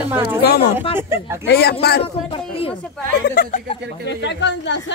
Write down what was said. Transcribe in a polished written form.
¿Cómo? Ella parte.